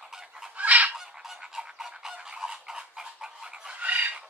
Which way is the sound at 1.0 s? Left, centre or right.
Centre.